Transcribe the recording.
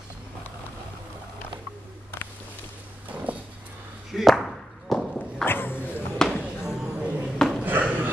Sì.